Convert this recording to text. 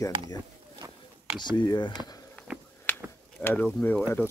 Can here. You see adult male, adult.